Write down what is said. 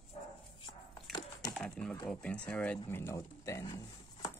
Wait natin mag-open sa Redmi Note 10.